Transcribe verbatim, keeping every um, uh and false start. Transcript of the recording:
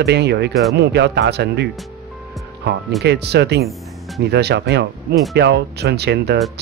这边有一个目标达成率，好，你可以设定你的小朋友目标存钱的。